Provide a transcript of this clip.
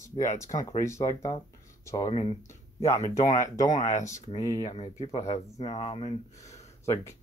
Yeah, it's kind of crazy like that. So I mean, yeah, I mean, don't ask me. I mean, people have, you know, I mean, it's like.